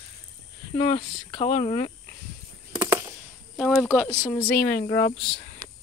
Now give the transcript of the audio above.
Nice colour on it. Now we've got some Z-Man grubs.